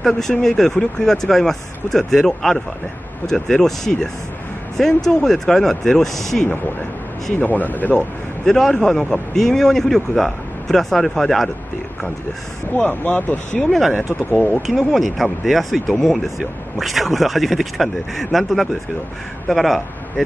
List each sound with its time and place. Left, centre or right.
0.0 s speech: centre
7.3 s speech: left
8.5 s speech: centre
12.7 s speech: left
14.7 s speech: centre